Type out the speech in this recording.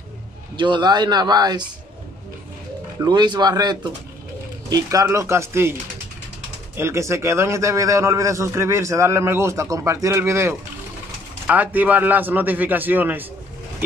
Yodaina Báez, Luis Barreto y Carlos Castillo. El que se quedó en este video, no olvide suscribirse, darle me gusta, compartir el video, activar las notificaciones.